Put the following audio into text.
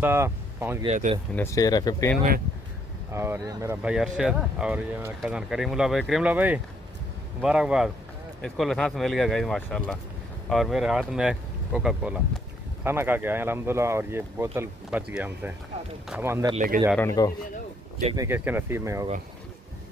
पहुंच गए थे इंडस्ट्री एरिया 15 में। और ये मेरा भाई अरशद और ये मेरा कज़न करीमुल्ला भाई। करीमुल्ला भाई मुबारकबाद, इसको लाइसेंस मिल गया गाइस माशाल्लाह। और मेरे हाथ में कोका कोला, खाना खा के आए अल्हम्दुलिल्लाह। और ये बोतल बच गया हमसे, अब अंदर लेके जा रहा हूँ उनको, देखते हैं किसके नसीब में होगा।